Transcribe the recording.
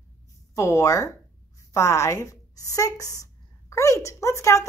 4, 5, 6. Great, let's count.